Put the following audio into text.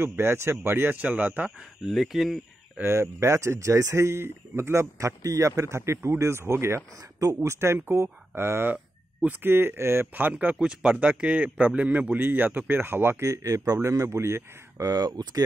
जो बैच है बढ़िया चल रहा था, लेकिन बैच जैसे ही मतलब 30 या फिर 32 डेज़ हो गया तो उस टाइम को उसके फार्म का कुछ पर्दा के प्रॉब्लम में बोलिए या तो फिर हवा के प्रॉब्लम में बोलिए, उसके।